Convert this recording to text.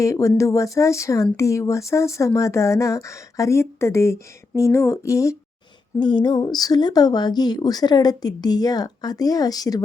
ಒಂದು ಹೊಸ ಶಾಂತಿ, ಹೊಸ ಸಮಾಧಾನ ಹರಿಯುತ್ತದೆ. ನೀನು ಸುಲಭವಾಗಿ ಉಸಿರಾಡುತ್ತಿದ್ದೀಯಾ, ಅದೇ ಆಶೀರ್ವಾದ.